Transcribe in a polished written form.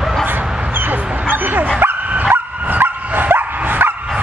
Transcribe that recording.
Przestań.